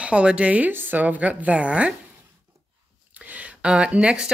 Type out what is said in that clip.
Holidays, so I've got that. Next